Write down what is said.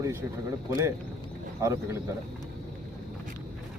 ಶೀಟರ್ಗಳು ಕೊಲೆ ಆರೋಪಿಗಳಿದ್ದಾರೆ.